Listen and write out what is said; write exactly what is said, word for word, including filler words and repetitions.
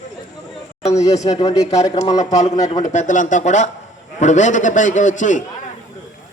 చేసినటువంటి కార్యక్రమంలో పాల్గొన్నటువంటి పెద్దలంతా కూడా ఇప్పుడు వేదికపైకి వచ్చి.